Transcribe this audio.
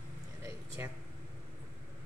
Đây, check.